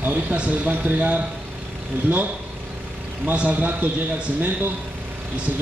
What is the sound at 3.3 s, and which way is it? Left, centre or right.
Speech, right.